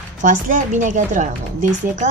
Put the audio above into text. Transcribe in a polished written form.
Fasilə Binəqədi rayonu DSK.